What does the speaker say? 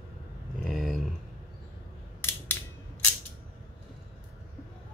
And.